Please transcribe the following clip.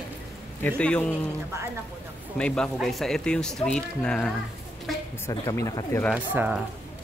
Ito yung may iba ako, guys. Ito yung street na kung saan kami nakatira sa.